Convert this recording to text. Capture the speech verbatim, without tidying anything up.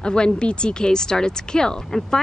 of when B T K started to kill. And